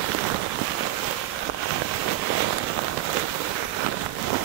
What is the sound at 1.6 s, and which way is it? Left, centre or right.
Rain, right.